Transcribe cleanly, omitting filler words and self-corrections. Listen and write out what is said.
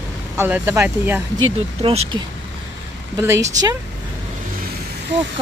Але давайте я дійду трошки ближче.